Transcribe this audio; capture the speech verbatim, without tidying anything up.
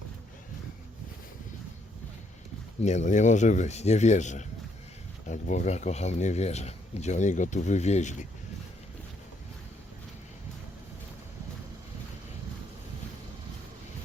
Nie no, nie może być, nie wierzę. Jak Boga kocham, nie wierzę. Gdzie oni go tu wywieźli?